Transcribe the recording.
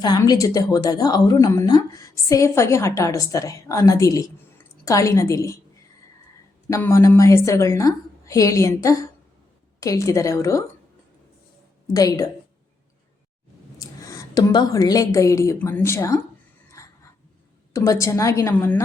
Family ಜೊತೆ ಹೋದಾಗ ಅವರು ನಮ್ಮನ್ನು ಸೇಫಾಗಿ ಆಟ ಆಡಿಸ್ತಾರೆ ಆ ನದೀಲಿ, ಕಾಳಿ ನದೀಲಿ. ನಮ್ಮ ನಮ್ಮ ಹೆಸರುಗಳನ್ನ ಹೇಳಿ ಅಂತ ಕೇಳ್ತಿದ್ದಾರೆ ಅವರು ಗೈಡ್. ತುಂಬ ಒಳ್ಳೆ ಗೈಡ್ ಈ ಮನುಷ್ಯ. ತುಂಬ ಚೆನ್ನಾಗಿ ನಮ್ಮನ್ನು.